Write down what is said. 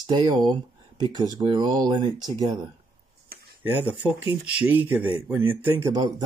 Stay home because we're all in it together. Yeah, the fucking cheek of it when you think about that.